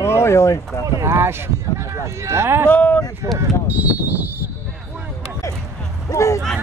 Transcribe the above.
Oj, oj. Más.